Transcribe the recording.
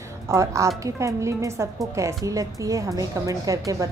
और आपकी फैमिली में सबको कैसी लगती है हमें कमेंट करके।